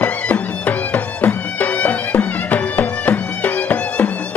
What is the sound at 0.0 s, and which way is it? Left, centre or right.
Music, left.